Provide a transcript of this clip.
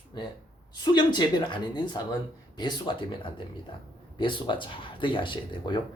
수경 재배를 안 했는 이상은 배수가 되면 안 됩니다. 배수가 잘 되게 하셔야 되고요.